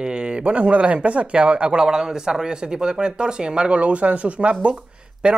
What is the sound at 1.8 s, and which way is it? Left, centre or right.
Speech, centre.